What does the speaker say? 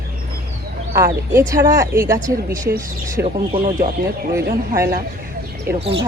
আর এছাড়া এই গাছের বিশেষ সেরকম কোনো যত্নের প্রয়োজন হয় না। এরকমভাবে।